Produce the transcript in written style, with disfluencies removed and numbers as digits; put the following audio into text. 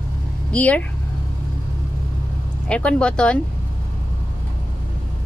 Gear. Aircon button.